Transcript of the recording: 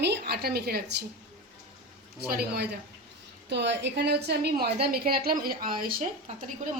আমি আটা মেখে রাখছি, সরি ময়দা। তো এখানে হচ্ছে আমি ময়দা মেখে রাখলাম, এসে তাড়াতাড়ি করে।